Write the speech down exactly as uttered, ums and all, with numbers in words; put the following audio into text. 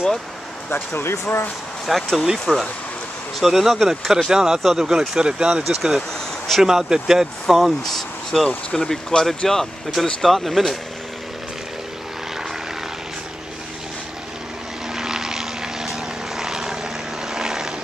What? Dactylifera. Dactylifera. So they're not going to cut it down. I thought they were going to cut it down. They're just going to trim out the dead fronds. So it's going to be quite a job. They're going to start in a minute.